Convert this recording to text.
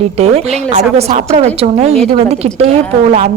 அதுக சாப்பிட வச்சோடனே இது வந்து கிட்டேயே போகல.